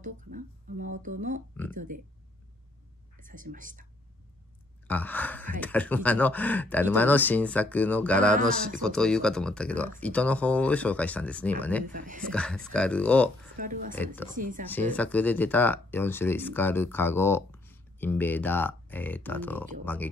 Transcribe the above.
音かな、雨音の糸で刺しました。あ、はい。だるまの新作の柄のことを言うかと思ったけど、糸の方を紹介したんですね、今ね。スカルを、スカルは新作。新作で出た4種類、スカル、カゴ、インベーダー、あと、万華。